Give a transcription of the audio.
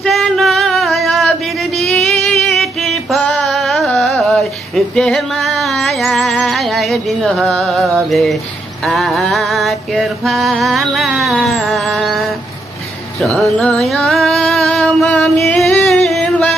নয় বীর বিটি পায় তে মায়া একদিন হবে আকের ফানা। শোনয়।